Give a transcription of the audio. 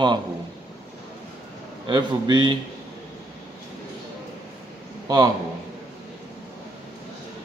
画弧 FB 画弧。